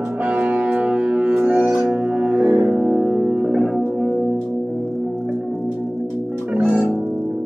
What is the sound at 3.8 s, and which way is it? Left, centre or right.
Music, right.